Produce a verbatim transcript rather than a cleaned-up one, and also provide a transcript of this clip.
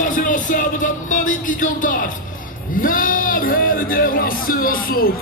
Podařilo se, aby tam malinký kontakt. Nádherně Vlastimil Suk.